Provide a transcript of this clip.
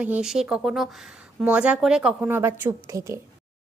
হেসে, কখনো মজা করে, কখনো আবার চুপ থেকে।